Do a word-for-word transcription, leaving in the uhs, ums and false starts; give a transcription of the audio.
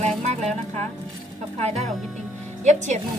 แรงมากแล้วนะคะเราคลายได้ออกนิดนึงเย็บเฉียดมุม